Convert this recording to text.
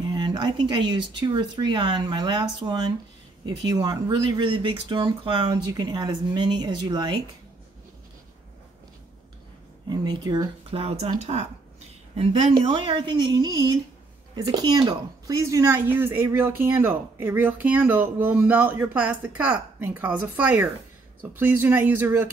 And I think I used 2 or 3 on my last one. If you want really, really big storm clouds, you can add as many as you like and make your clouds on top. And then the only other thing that you need is a candle. Please do not use a real candle. A real candle will melt your plastic cup and cause a fire. So please do not use a real